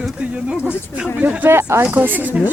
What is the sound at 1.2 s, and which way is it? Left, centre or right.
Speech, right.